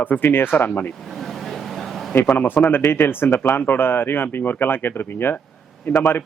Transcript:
15 இயர்ஸாக ரன் பண்ணிட்டு. இப்போ நம்ம சொன்ன இந்த டீட்டெயில்ஸ், இந்த பிளான்ட்டோட ரீவேம்பிங் ஒர்க்கெல்லாம் கேட்டிருப்பீங்க. இந்த மாதிரி.